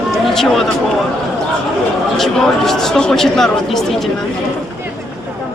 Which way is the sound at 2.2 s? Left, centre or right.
Centre.